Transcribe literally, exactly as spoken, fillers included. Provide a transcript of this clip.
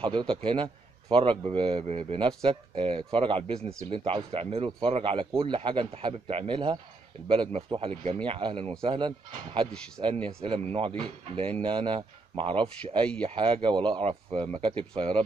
حضرتك هنا، اتفرج ب- ب- بنفسك، آه، اتفرج على ال business اللي انت عاوز تعمله، اتفرج على كل حاجة انت حابب تعملها. البلد مفتوحة للجميع، أهلا وسهلا. محدش يسألني أسئلة من النوع دي، لأن أنا معرفش اي حاجة ولا اعرف مكاتب سيارات.